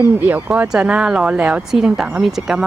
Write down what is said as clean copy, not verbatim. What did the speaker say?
เดี๋ยวก็จะหน้าร้อนแล้วที่ต่างๆ ก็มีกิจกรรม